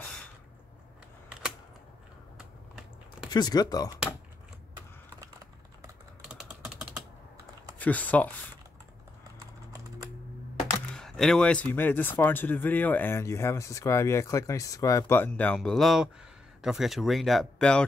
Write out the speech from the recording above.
Feels good though. Feels soft. Anyways, if you made it this far into the video and you haven't subscribed yet, click on the subscribe button down below. Don't forget to ring that bell.